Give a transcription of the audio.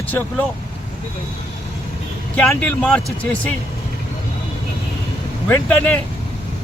చౌక్లో candle March చేసి వెంటనే.